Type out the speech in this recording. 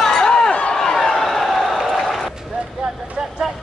Cek, ya, cek, cek, cek.